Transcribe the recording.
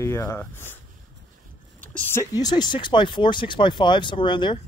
You say 6x4, 6x5, somewhere around there?